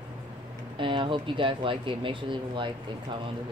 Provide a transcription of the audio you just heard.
And I hope you guys like it. Make sure you leave a like and comment on the video.